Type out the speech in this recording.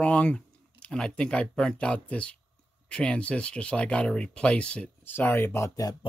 Wrong, and I think I burnt out this transistor, so I got to replace it. Sorry about that.